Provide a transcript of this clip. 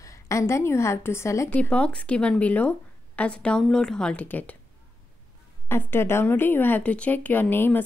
And then you have to select the box given below as download hall ticket. After downloading, you have to check your name is